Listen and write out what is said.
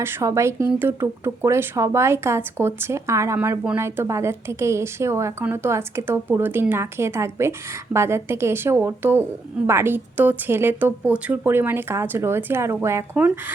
আর সবাই কিন্তু টুকটুক করে সবাই কাজ করছে। আর আমার বোনাই তো বাজার থেকে এসে, ও এখনও তো আজকে তো পুরো দিন না খেয়ে থাকবে। বাজার থেকে এসে ওর তো বাড়ির তো ছেলে তো প্রচুর পরিমাণে কাজ রয়েছে, আর ও এখন।